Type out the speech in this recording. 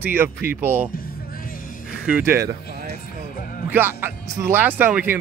Of people who did. So the last time we came